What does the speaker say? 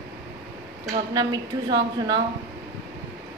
तुम अपना मिट्ठू सॉन्ग सुनाओ।